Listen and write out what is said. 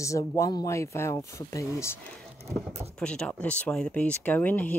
This is a one-way valve for bees. Put it up this way, the bees go in here.